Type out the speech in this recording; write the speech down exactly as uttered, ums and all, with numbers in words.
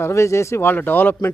Survey చేసి వాళ్ళ development.